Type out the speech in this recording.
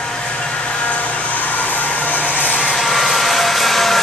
(no speech)